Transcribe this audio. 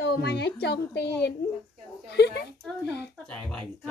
តមិញឲ្យចុងទៀត ចែវាយ។